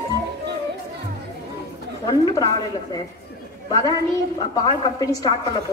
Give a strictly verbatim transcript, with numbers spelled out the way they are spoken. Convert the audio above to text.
ஒன்றும் ப்ராப்ளம் இல்லை சார். பதானி பால் company start பண்ண.